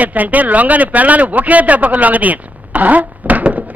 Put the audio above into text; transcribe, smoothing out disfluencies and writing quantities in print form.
అంటే లొంగని పెళ్ళాన్ని ఒకే దెబ్బకు లొంగ తీయచ్చు.